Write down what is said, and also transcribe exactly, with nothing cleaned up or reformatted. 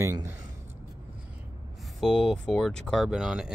Full forged carbon on it.